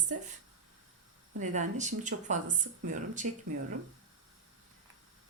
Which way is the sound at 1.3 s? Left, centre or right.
Right.